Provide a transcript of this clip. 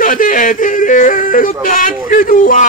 Catetere, tacci tua!